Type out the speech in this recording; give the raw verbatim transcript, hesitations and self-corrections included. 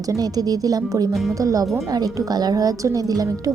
জন্য এতে দিয়ে দিলাম পরিমাণ মতো লবণ, আর একটু কালার হওয়ার জন্য দিলাম একটু।